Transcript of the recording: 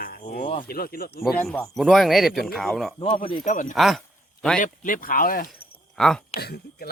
โอ้ กินรถกินรถ บ่ แม่นบ่ บ่น้อยอย่างไหนเด็บจนขาวเนาะ นัวพอดีกับอัน อ่ะไม่ เล็บขาวเลย เอา